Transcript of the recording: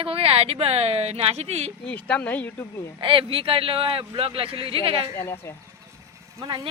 કોઈ આઈડી નાખી હતી. ઈ ઇન્સ્ટામ નહીં, યુટ્યુબ ની. એ વી કરેલો બ્લોગ લખેલું છે કે? NS. મને.